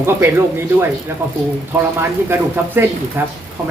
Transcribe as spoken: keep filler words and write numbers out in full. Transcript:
ก็เป็นโรคนี้ด้วย แล้วก็ฟูทรมานยิ่งกระดูกทับเส้นอีกครับเขา